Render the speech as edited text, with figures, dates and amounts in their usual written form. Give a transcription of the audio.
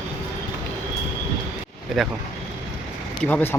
এ দেখো কীভাবে।